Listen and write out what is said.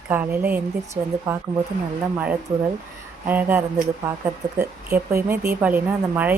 காலையில் எந்திரிச்சு வந்து பார்க்கும்போது நல்லா மழை தூறல் அழகாக இருந்தது பார்க்கறதுக்கு. எப்போயுமே தீபாவளினா அந்த மழை.